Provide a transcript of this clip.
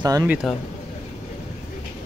भी था।